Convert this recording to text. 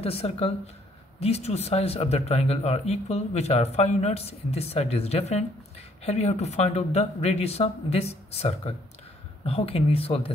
The circle, these two sides of the triangle are equal, which are 5 units, and this side is different. Here we have to find out the radius of this circle. Now how can we solve this?